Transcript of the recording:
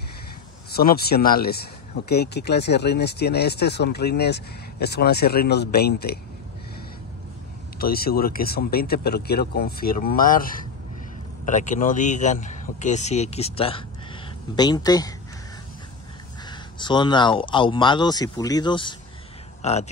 Son opcionales, ok. ¿Qué clase de rines tiene este? Son rines, estos van a ser rines 20. Estoy seguro que son 20, pero quiero confirmar para que no digan. Ok, sí, aquí está. 20. Son ahumados y pulidos.